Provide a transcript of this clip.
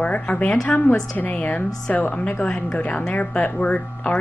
Our van time was 10 a.m., so I'm gonna go ahead and go down there, but we're